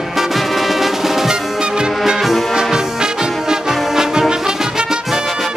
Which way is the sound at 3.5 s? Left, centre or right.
Centre.